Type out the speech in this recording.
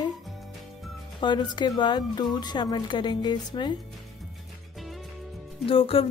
और उसके बाद दूध शामिल करेंगे। इसमें 2 कप।